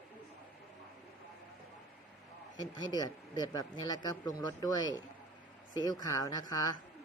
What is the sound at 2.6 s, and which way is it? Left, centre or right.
Speech, centre.